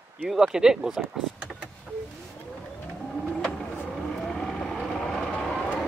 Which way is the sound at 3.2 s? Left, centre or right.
Centre.